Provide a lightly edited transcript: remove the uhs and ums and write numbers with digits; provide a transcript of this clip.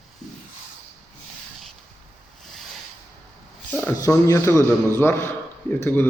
En son yatak odamız var. Yatak odamız.